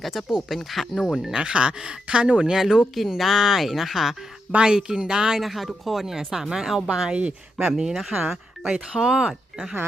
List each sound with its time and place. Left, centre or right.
0.0 s a woman's voice: centre
1.2 s a woman's voice: centre
4.5 s speech: centre
5.4 s a woman's voice: centre